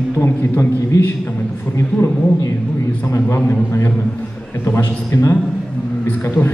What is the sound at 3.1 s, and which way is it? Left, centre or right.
A man's voice, left.